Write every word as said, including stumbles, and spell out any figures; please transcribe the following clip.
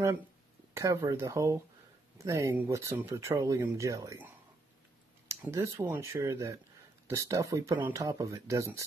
Cover the whole thing with some petroleum jelly. This will ensure that the stuff we put on top of it doesn't